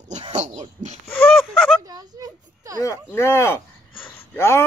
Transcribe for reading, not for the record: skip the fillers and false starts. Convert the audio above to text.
Loud. No. No.